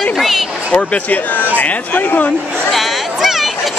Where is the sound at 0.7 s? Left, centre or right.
Left.